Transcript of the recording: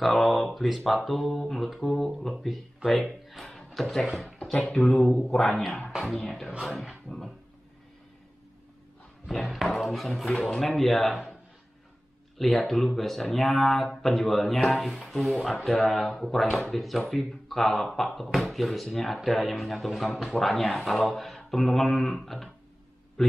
Kalau beli sepatu menurutku lebih baik cek dulu ukurannya. Ini ada ukurannya, teman-teman. Ya, kalau misalnya beli online ya lihat dulu, biasanya penjualnya itu ada ukurannya. Seperti di Shopee, Bukalapak, Tokopedia biasanya ada yang menyantumkan ukurannya. Kalau teman-teman beli